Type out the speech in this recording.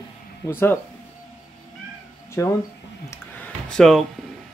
What's up? Chilling? So,